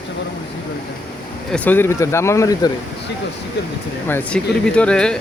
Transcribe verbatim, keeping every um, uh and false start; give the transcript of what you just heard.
সৌদির ভিতরে, দাম্মামের ভিতরে, মানে সিকুর ভিতরে।